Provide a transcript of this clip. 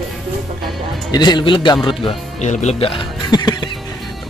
Jadi lebih lega menurut gua. Ya lebih lega.